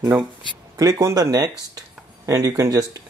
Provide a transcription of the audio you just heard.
Now click on the next and you can just